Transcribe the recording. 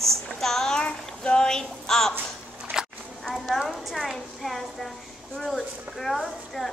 Start growing up. A long time passed. The roots grow. The